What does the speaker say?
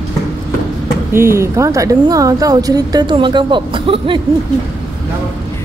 Eh, kau tak dengar tau cerita tu makan popcorn.